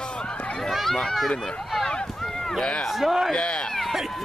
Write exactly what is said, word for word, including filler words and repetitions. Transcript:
Yeah, come on, get in there. Yeah. Nice. Yeah.